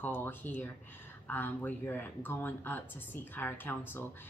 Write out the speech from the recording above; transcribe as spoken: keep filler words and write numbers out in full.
Call here, um, where you're going up to seek higher counsel.